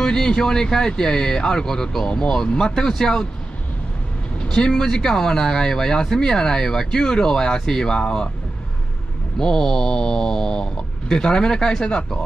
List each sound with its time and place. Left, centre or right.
0.0 s speech: centre
2.7 s speech: centre
4.4 s speech: centre
9.4 s speech: centre